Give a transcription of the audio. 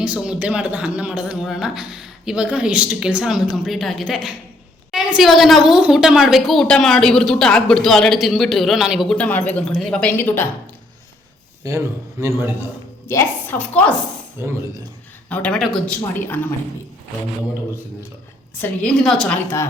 So ಮುದ್ದೆ ಮಾಡೋದು, ಅನ್ನ ಮಾಡೋದು ನೋಡೋಣ. ಇವಾಗ ಇಷ್ಟು ಕೆಲಸ ನಮ್ಮದು ಕಂಪ್ಲೀಟ್ ಆಗಿದೆ ಫ್ರೆಂಡ್ಸ್. ಇವಾಗ ನಾವು ಊಟ ಮಾಡಬೇಕು. ಊಟ ಮಾಡಿ, ಇವ್ರದ್ದು ಊಟ ಆಗ್ಬಿಡ್ತು ಆಲ್ರೆಡಿ, ತಿಂದ್ಬಿಟ್ರು ಇವರು. ನಾನು ಇವಾಗ ಊಟ ಮಾಡಬೇಕು ಅನ್ಕೊಂಡಿದ್ದೀನಿ. ಪಾಪ, ಹೆಂಗಿತ್ತು ಊಟ? ಏನು ನೀನು ಮಾಡಿದ್ದ? Yes, of course. ಏನು ಮಾಡಿದ್ದೆ? ನಾವು ಟೊಮೆಟೊ ಗೊಜ್ಜು ಮಾಡಿ ಅನ್ನ ಮಾಡಿದ್ವಿ. ನಾನು ಟೊಮೆಟೊ ಗೊಜ್ಜು ತಿಂದಿಲ್ಲ. ಸರಿ, ಏನು ತಿಂದ? ಚೆನ್ನಾಗಿತ್ತಾ?